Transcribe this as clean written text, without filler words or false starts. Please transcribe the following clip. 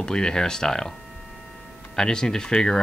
The hairstyle. I just need to figure